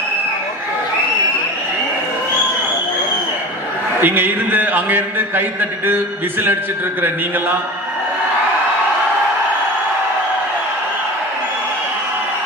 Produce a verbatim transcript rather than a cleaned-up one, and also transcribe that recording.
இங்க இருந்து அங்க இருந்து கை தட்டிட்டு விசில் அடிச்சிட்டு இருக்கிற நீங்கெல்லாம்.